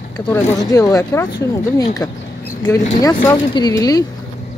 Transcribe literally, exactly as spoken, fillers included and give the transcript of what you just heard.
Которая тоже делала операцию, ну, давненько. Говорит, меня сразу перевели.